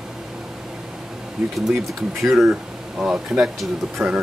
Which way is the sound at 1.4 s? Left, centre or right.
Centre.